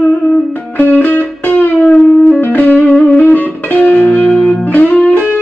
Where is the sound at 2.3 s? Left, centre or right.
Left.